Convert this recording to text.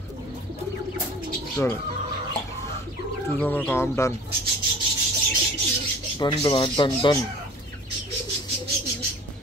चलो चूज़ों का काम done done done done.